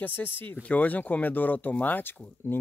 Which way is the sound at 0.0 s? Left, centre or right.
Left.